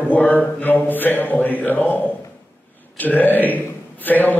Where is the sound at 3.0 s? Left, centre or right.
Left.